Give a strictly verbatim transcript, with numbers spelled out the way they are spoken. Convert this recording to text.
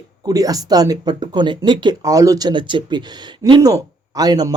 కుడి హస్తాన్ని పట్టుకొని నీకు ఆలోచన చెప్పి నిన్ను ఆయన.